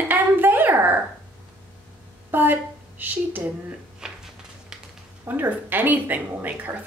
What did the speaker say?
And there. But she didn't. Wonder if anything will make her